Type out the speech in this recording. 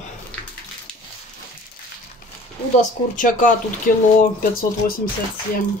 Удас курчака тут кило 587.